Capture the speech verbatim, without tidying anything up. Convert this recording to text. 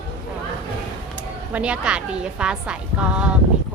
วันนี้อากาศดีฟ้าใสก็มีคน